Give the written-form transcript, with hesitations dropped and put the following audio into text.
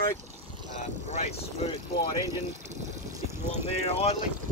Great smooth, quiet engine sitting along there idling.